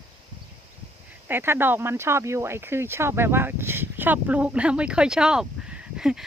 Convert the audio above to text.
แต่ถ้าดอกมันชอบอยู่ไอ้คือชอบแบบว่าชอบปลูกนะไม่ค่อยชอบ